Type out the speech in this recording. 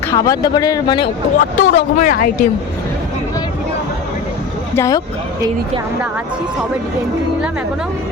খাবার দাবারের মানে কত রকমের আইটেম। যাই হোক, এইদিকে আমরা আছি, সবে এন্ট্রি নিলাম এখনো।